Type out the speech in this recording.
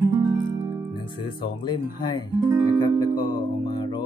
หนังสือ2เล่มให้นะครับแล้วก็เอามาร้